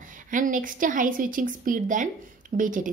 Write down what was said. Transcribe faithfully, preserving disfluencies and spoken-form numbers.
And next high switching speed than B J T.